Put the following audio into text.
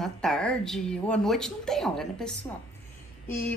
À tarde ou à noite, não tem hora, né, pessoal? E